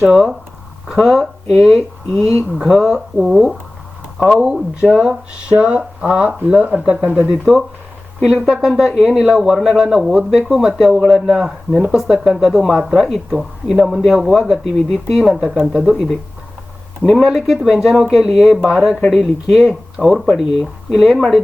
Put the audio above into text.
ಶ, ಖ, A, E, ಘ, ಉ, ಔ, ಜ, ಶ, ಆ, ಲ ಅಂತಕ್ಕಂಥದ್ದಿತ್ತು. ಇಲ್ಲಿರ್ತಕ್ಕಂಥ ಏನಿಲ್ಲ, ವರ್ಣಗಳನ್ನು ಓದಬೇಕು ಮತ್ತು ಅವುಗಳನ್ನು ನೆನಪಿಸ್ತಕ್ಕಂಥದ್ದು ಮಾತ್ರ ಇತ್ತು. ಇನ್ನು ಮುಂದೆ ಹೋಗುವ ಗತಿವಿಧಿ 3 ಅಂತಕ್ಕಂಥದ್ದು ಇದೆ. निम्नलिखित व्यंजनों के लिए 12 खड़ी लिखिए और पढ़िए. ಇಲ್ಲಿ ಏನು ಮಾಡಿದ್ದಾರೆ?